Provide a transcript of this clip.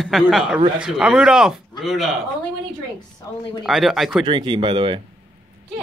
Rudolph. That's who he is. I'm Rudolph. Rudolph. Only when he drinks. Only when he drinks. I quit drinking, by the way.